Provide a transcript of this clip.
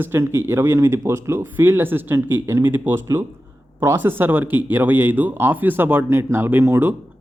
అసిస్టెంట్కి 28 పోస్టులు, ఫీల్డ్ అసిస్టెంట్కి 8 పోస్టులు, process సర్వర్కి 25, office subordinate 43.